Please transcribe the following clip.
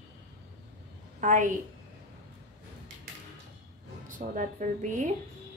I. So that will be.